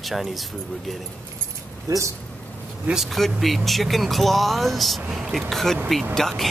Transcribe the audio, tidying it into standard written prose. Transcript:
Chinese food we're getting. This could be chicken claws. It could be duck.